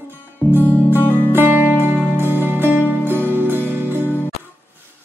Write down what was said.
(no speech)